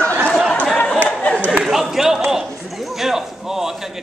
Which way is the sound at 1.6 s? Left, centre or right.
Centre.